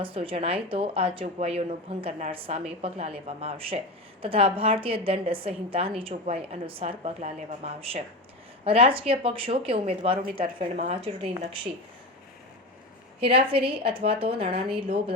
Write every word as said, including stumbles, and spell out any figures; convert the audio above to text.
વસ્તુ જણાય તો આ જોગવાઈઓનો ભંગ કરનાર સામે પગલાં લેવામાં આવશે તથા ભારતીય દંડ સંહિતાની જોગવાઈ અનુસાર પગલાં લેવામાં આવશે. રાજકીય પક્ષો કે ઉમેદવારોની તરફેણમાં ચૂંટણીલક્ષી હેરાફેરી અથવા તો નાણાંની લોભ.